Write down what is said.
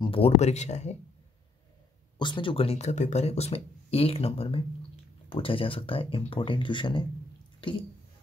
Board परीक्षा है उसमें जो गणित का पेपर है उसमें एक नंबर में पूछा जा सकता है, इंपॉर्टेंट क्वेश्चन है, ठीक है।